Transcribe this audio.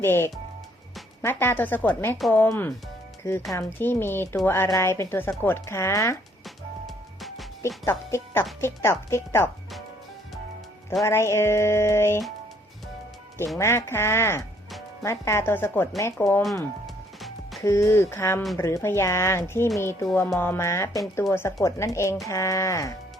ด็กๆ มาตราตัวสะกดแม่กลม คือคำที่มีตัวอะไรเป็นตัวสะกดคะ ติ๊กตอกติ๊กตอกติ๊กตอกติ๊กตอก ตัวอะไรเอ่ย เก่งมากค่ะ มาตราตัวสะกดแม่กลม คือคำหรือพยางค์ที่มีตัวมอม้าเป็นตัวสะกดนั่นเองค่ะ